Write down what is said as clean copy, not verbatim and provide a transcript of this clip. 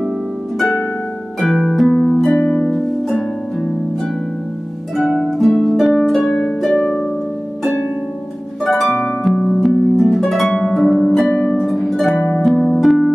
(no speech)